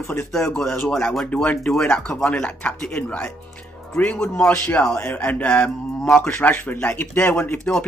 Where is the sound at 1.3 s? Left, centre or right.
Left.